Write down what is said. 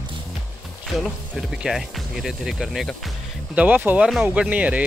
चलो फिर भी क्या है, धीरे धीरे करने का। दवा फवारना उघड नहीं है रे।